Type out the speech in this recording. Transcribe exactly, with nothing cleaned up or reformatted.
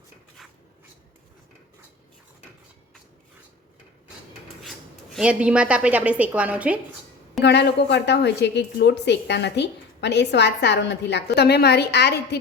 અહીંયા ધીમા તાપે જ આપણે શેકવાનો છે. ઘણા લોકો કરતા હોય છે કે લોટ શેકતા નથી, પણ એ સ્વાદ સારો નથી લાગતો. તમે મારી આ રીતથી.